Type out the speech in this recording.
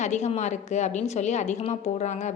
அதிகமாக இருக்குது அப்படின்னு சொல்லி அதிகமாக போடுறாங்க.